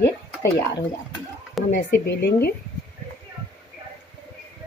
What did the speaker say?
ये तैयार हो जाती है। हम ऐसे बेलेंगे।